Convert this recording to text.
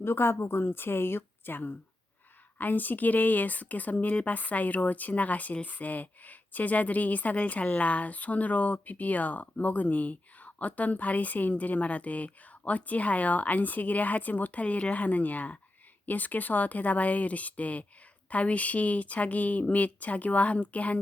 누가복음 제6장. 안식일에 예수께서 밀밭 사이로 지나가실새 제자들이 이삭을 잘라 손으로 비비어 먹으니 어떤 바리새인들이 말하되 어찌하여 안식일에 하지 못할 일을 하느냐. 예수께서 대답하여 이르시되 다윗이 자기 및 자기와 함께한